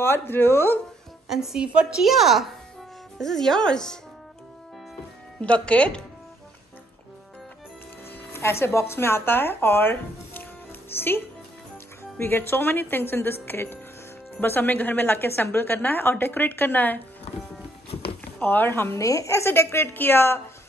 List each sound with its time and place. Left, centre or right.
0.0 s speech: left
1.3 s a woman's voice: centre
5.4 s speech: centre
8.3 s a woman's voice: left
18.4 s speech: left
18.9 s speech: left